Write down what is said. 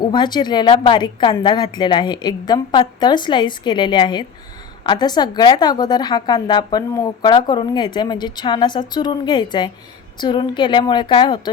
उभा चिरलेला बारीक कांदा घातलेला आहे, एकदम पातळ स्लाईस केलेले आहेत. आता सगळ्यात अगोदर हा कांदा आपण मोकळा करून घ्यायचा आहे, म्हणजे छान असा चुरून घ्यायचा आहे. चुरून केल्यामुळे काय होतं,